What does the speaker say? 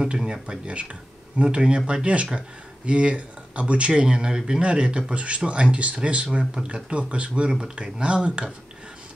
Внутренняя поддержка. Внутренняя поддержка и обучение на вебинаре – это по существу антистрессовая подготовка с выработкой навыков.